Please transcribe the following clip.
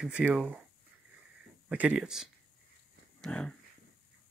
Can feel like idiots. Yeah.